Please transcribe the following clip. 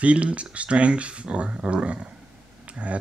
Field strength, or I had